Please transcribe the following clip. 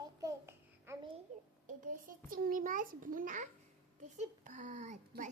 আমি এটা হচ্ছে চিংড়ি মাছ ভুনা, দেশি ভাত।